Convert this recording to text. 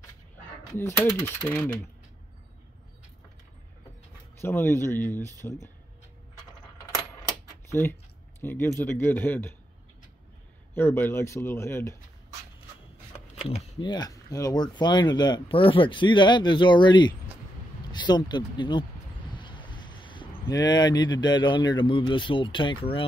You just had you standing. Some of these are used. Like, see? It gives it a good head. Everybody likes a little head. So yeah, that'll work fine with that. Perfect. See that? There's already something, you know. Yeah, I needed that on there to move this old tank around.